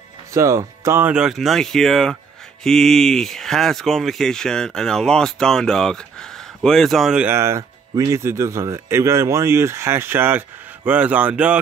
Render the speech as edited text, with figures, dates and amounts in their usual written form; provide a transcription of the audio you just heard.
So, Donald Duck's not here. He has gone on vacation, and I lost Donald Duck. Where is Donald Duck at? We need to do something. If you guys want to use hashtag where's Donald Duck,